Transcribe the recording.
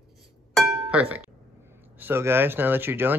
Perfect. So guys, now that you're done,